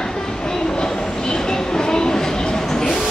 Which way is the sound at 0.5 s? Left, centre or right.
Left.